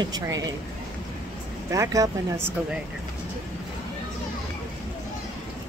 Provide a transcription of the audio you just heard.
Train. Back up an escalator.